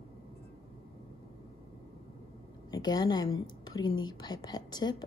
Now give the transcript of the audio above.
Again, I'm putting the pipette tip